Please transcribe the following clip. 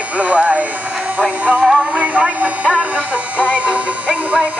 Blue eyes twinkle always like the stars in the skies, and she sings like.